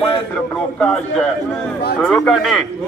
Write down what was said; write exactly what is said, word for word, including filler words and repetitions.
Moindre blocage. Toyokani.